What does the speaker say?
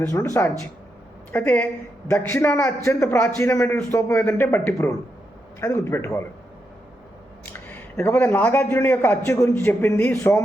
సాంచి. అయితే దక్షిణాన అత్యంత ప్రాచీనమైనటువంటి స్తూపం ఏదంటే భట్టిప్రోలు, అది గుర్తుపెట్టుకోవాలి. ఇకపోతే నాగార్జునుని యొక్క హత్య గురించి చెప్పింది.